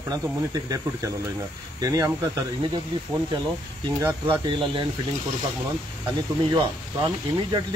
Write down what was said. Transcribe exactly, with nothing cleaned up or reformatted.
आपणाचो मनीस एक डेप्यूट केलेलो हिंगा. तेणी आमकां sir immediately phone केलो, हिंगा ट्रक येयला लँड फिलींग करपाक म्हणून आनी तुमी यो. सो आमी इमिजिएटली.